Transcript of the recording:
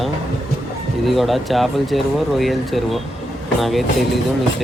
ఇది కూడా చేపల చెరువు, రొయ్యల చెరువు నాకైతే తెలీదు, మీకు.